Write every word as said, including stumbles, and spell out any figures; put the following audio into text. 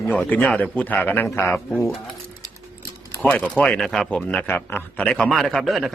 หยอดขึ้นยาวแต่ผู้ทาก็นั่งทาผู้ ค่อยก็ค่อยนะครับผมนะครับอ่ะถ้าได้เข้ามานะครับเด้อนะครับ